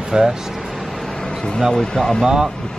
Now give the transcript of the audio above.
First. So now we've got a mark.